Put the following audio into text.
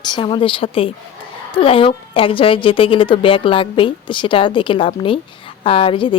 আমাদের সাথে। তো যাই হোক, এক জায়গায় যেতে গেলে তো ব্যাগ লাগবেই, তো সেটা দেখে লাভ নেই। আর যে।